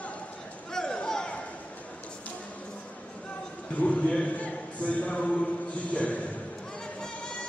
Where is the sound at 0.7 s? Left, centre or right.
Centre.